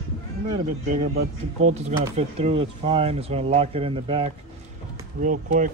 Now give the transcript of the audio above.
A little bit bigger, but the bolt is going to fit through. It's fine. It's going to lock it in the back real quick.